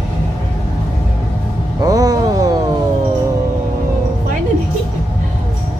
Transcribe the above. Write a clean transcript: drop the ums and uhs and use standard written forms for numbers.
Oh. Finally.